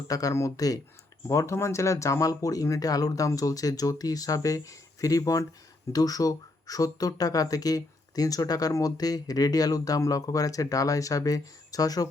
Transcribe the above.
টাকার মধ্যে। বর্ধমান জেলার জামালপুর ইউনিটে আলুর দাম চলছে জ্যোতি হিসাবে ফ্রি বন্ড 270 টাকা থেকে 300 টাকার মধ্যে। রেডি আলুর দাম লক্ষ্য করা যাচ্ছে ডালা হিসাবে 600।